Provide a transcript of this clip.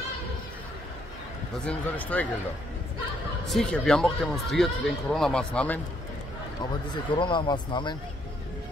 Das sind unsere Steuergelder. Sicher, wir haben auch demonstriert wegen Corona-Maßnahmen, aber diese Corona-Maßnahmen